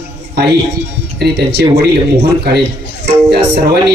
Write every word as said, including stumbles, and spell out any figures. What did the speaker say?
आई आणि त्यांचे वडील मोहन काळे या सर्वांनी.